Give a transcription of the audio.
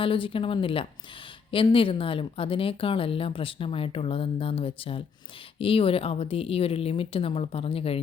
ആലോചിക്കണമെന്നില്ല. എന്നിരുന്നാലും അതിനേക്കാളെല്ലാം പ്രശ്നമായിട്ടുള്ളത് എന്താണെന്ന് വെച്ചാൽ, ഈ ഒരു അവധി, ഈ ഒരു ലിമിറ്റ് നമ്മൾ പറഞ്ഞു കഴിഞ്ഞാൽ.